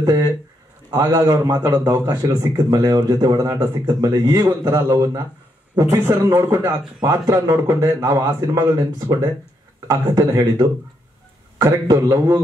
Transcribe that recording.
ಜೊತೆ ಆಗಾಗ ಅವ್ರು ಮಾತಾಡೋಂಥ ಅವಕಾಶಗಳು ಸಿಕ್ಕಿದ್ಮೇಲೆ, ಅವ್ರ ಜೊತೆ ಒಡನಾಟ ಸಿಕ್ಕಿದ್ಮೇಲೆ ಈಗ ಒಂಥರ ಲವ್ವನ್ನ ಉಪ್ಪಿ ಸರ್ ನೋಡ್ಕೊಂಡೆ, ಆ ಪಾತ್ರ ನೋಡ್ಕೊಂಡೆ, ನಾವು ಆ ಸಿನಿಮಾಗಳು ನೆನೆಸ್ಕೊಂಡೆ ಆ ಕಥೆನ ಹೇಳಿದ್ದು. Correct love.